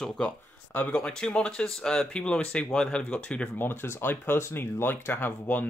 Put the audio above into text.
Sort of got. We've got my two monitors. People always say, why the hell have you got two different monitors? I personally like to have one.